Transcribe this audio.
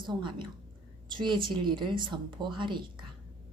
찬송하며 주의 진리를 선포하리이까.